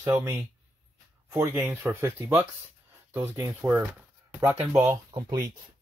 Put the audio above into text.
Sell me 4 games for 50 bucks. Those games were Rock and Ball Complete.